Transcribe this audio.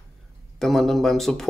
Wenn man dann beim Support